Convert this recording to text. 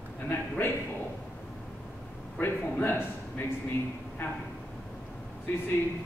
And that gratefulness makes me happy. So you see,